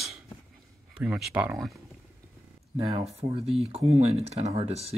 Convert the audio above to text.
Pretty much spot on. Now for the coolant, it's kind of hard to see.